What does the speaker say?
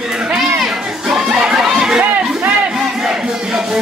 10, 10, 10.